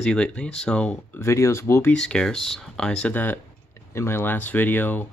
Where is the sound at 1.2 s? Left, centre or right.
Left.